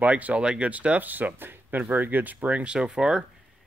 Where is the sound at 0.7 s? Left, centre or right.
Right.